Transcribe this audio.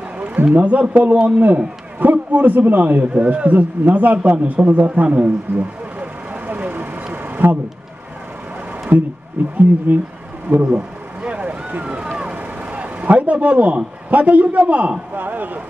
Nazar polvonni ko'k bo'risi bilan ayirdi. Biz Nazar taniymiz, Shonazar tanimaymiz biz. Tabrik. Bering, 200 ming bo'rilar. Hayda polvon, taka yergama.